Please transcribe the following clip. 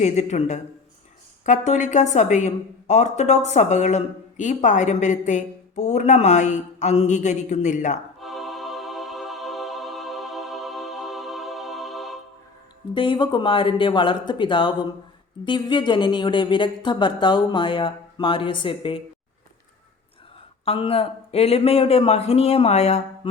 ചെയ്തിട്ടുണ്ട്. കത്തോലിക്കാ സഭയും ഓർത്തഡോക്സ് സഭകളും ഈ പാരമ്പര്യത്തെ പൂർണ്ണമായി അംഗീകരിക്കുന്നില്ല. ദൈവകുമാരന്റെ വളർത്തുപിതാവും ദിവ്യജനനിയുടെ വിരക്ത ഭർത്താവുമായ മാർ യൗസേപ്പേ, അങ്ങ് എളിമയുടെ മഹനീയമായ